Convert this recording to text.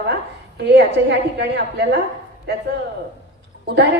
हे ह्या ठिकाणी आपल्याला त्याचं उदाहरण.